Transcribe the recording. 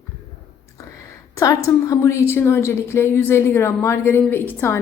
Tartın hamuru için öncelikle 150 gram margarin ve 2 tane